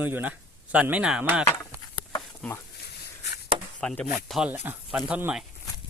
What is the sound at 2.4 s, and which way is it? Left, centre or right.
Speech, centre.